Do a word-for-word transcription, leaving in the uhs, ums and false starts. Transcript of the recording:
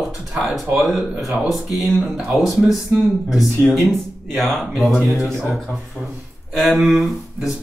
Total toll, rausgehen und ausmisten. Meditieren. Das ins, ja, meditieren natürlich sehr auch. Kraftvoll. Ähm, das